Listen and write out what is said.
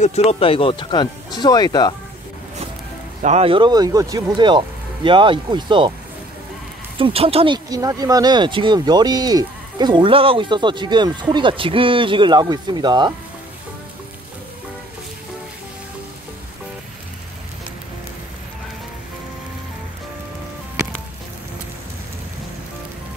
이거 더럽다. 이거 잠깐 씻어와야겠다. 아, 여러분 이거 지금 보세요. 야, 익고 있어. 좀 천천히 익긴 하지만은 지금 열이 계속 올라가고 있어서 지금 소리가 지글지글 나고 있습니다.